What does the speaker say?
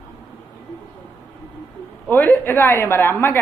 ഒരു കാര്യം പറയാം, അമ്മ.